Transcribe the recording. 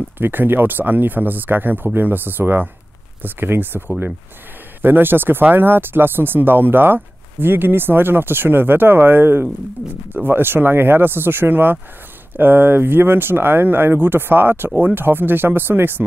Wir können die Autos anliefern, das ist gar kein Problem, das ist sogar das geringste Problem. Wenn euch das gefallen hat, lasst uns einen Daumen da. Wir genießen heute noch das schöne Wetter, weil es ist schon lange her, dass es so schön war. Wir wünschen allen eine gute Fahrt und hoffentlich dann bis zum nächsten Mal.